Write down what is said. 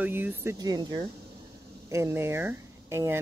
Use the ginger in there, and